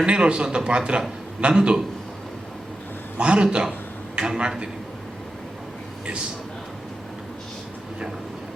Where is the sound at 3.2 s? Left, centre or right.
Right.